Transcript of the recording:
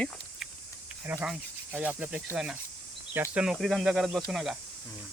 ह्यांना सांग काही आपल्या प्रेक्षकांना, जास्त नोकरी धंदा करत बसू नका.